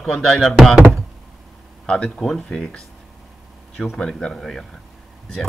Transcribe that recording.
Condylar path هذه تكون fixed، شوف ما نقدر نغيرها. زين.